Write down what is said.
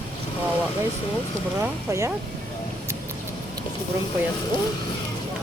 Kawawa guys, oh. Sobra payat. Sobrang payat, oh.